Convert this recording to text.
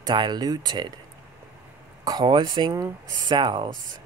diluted, causing cells